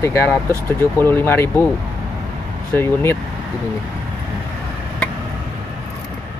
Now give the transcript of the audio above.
375.000 seunit ini nih.